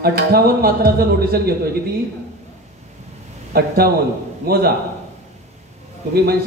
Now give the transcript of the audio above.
58 मात्राचं notation घेतोय. किती? 58. मोजा तुम्ही.